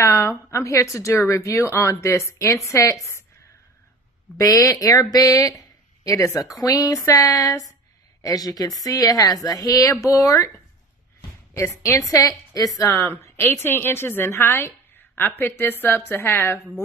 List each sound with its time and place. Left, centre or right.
0.0 s a woman's voice: left
4.4 s a woman's voice: left
11.5 s a woman's voice: left